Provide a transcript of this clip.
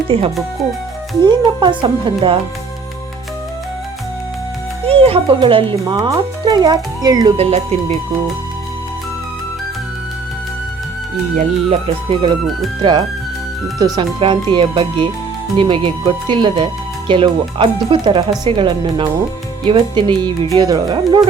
ಹಬ್ಬಕ್ಕೂ ಏನಪ್ಪ ಸಂಬಂಧ? ಈ ಹಬ್ಬಗಳಲ್ಲಿ ಮಾತ್ರ ಯಾಕೆ ಎಳ್ಳು ಬೆಲ್ಲ ತಿನ್ನಬೇಕು? ಈ ಎಲ್ಲ ಪ್ರಶ್ನೆಗಳಿಗೂ ಉತ್ತರ ಮತ್ತು ಸಂಕ್ರಾಂತಿಯ ಬಗ್ಗೆ ನಿಮಗೆ ಗೊತ್ತಿಲ್ಲದ ಕೆಲವು ಅದ್ಭುತ ರಹಸ್ಯಗಳನ್ನು ನಾವು ಇವತ್ತಿನ ಈ ವಿಡಿಯೋದೊಳಗೆ ನೋಡೋಣ.